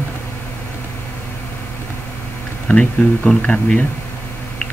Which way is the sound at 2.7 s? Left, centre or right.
Centre.